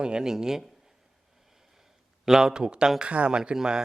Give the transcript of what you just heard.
อย่างนั้นอย่างนี้ เราถูกตั้งค่ามันขึ้นมา